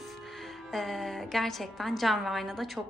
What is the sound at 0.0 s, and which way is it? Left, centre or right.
A woman's voice, centre.